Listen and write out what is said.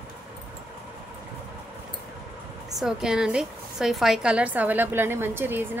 So ఓకేనండి. So ఈ 5 colours available అండి. మంచి రీజనబుల్.